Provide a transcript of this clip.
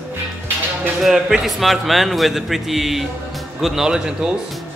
He's a pretty smart man with a pretty good knowledge and tools.